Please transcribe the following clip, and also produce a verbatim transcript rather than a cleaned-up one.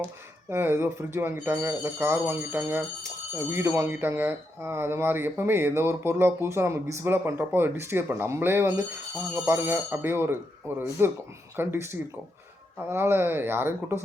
ஏதோ ஃப்ரிட்ஜு வாங்கிட்டாங்க, இந்த கார் வாங்கிட்டாங்க, வீடு வாங்கிட்டாங்க. அது மாதிரி எப்போவுமே எந்த ஒரு பொருளாக புதுசாக நம்ம விசிபிளாக பண்ணுறப்போ ஒரு டிஷ்டி ஏற்படும். நம்மளே வந்து அங்கே பாருங்கள் அப்படியே ஒரு ஒரு இது இருக்கும், கண் திருஷ்டி இருக்கும். அதனால் யாரையும் குற்றம்.